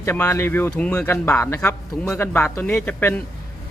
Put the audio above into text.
จะมารีวิวถุงมือกันบาดนะครับ ถุงมือกันบาดตัวนี้จะเป็น